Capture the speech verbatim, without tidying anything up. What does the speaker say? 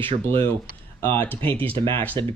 Blue uh, to paint these to match. That'd be